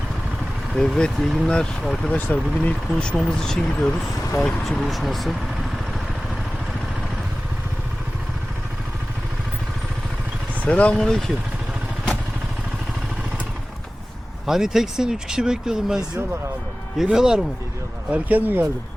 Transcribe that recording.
Evet, iyi günler arkadaşlar. Bugün ilk buluşmamız için gidiyoruz. Takipçi buluşması. Selamünaleyküm. Hani teksin, 3 kişi bekliyordum ben sizi. Geliyorlar abi. Geliyorlar mı? Geliyorlar. Erken mi geldim?